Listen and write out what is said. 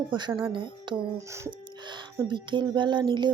উপাসনা নেয়। তো বিকেলবেলা নিলে।